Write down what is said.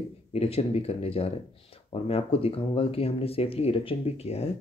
Erection भी करने जा रहे हैं और मैं आपको दिखाऊंगा कि हमने सेफली इरेक्शन भी किया है।